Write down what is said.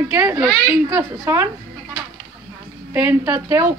Que los 5 son Pentateuco.